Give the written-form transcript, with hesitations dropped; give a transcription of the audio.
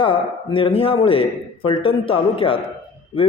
या निर्णयामुळे फलटण तालुक्यात.